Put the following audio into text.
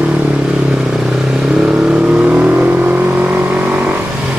(no speech)